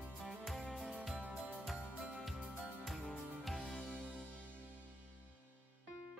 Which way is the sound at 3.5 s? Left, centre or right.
Centre.